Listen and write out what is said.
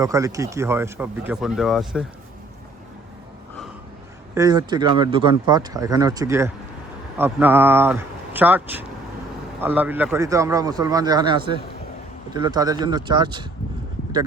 লোকালে কী কী হয় সব বিজ্ঞাপন দেওয়া আছে। এই হচ্ছে গ্রামের দোকানপাট। এখানে হচ্ছে গিয়ে আপনার চার্চ। আল্লাহ বিল্লাহ করি তো আমরা মুসলমান যেখানে আছে, এটা হলো তাদের জন্য চার্চ। এটা।